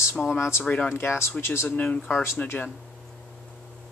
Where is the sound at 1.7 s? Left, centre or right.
Left.